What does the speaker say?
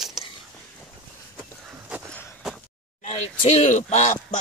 Two,